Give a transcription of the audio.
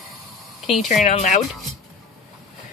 Can you turn it on loud?